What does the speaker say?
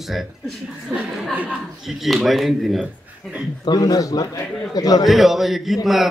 सायद के मैले नि दिने हो। त्यही हो, अब यो गीतमा।